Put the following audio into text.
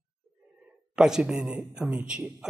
Pace bene, amici.